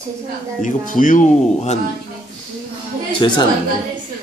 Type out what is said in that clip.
이거 부유한 재산.